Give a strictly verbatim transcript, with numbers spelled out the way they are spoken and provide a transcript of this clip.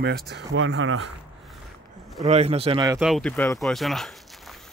Mielestä vanhana, raihnasena ja tautipelkoisena.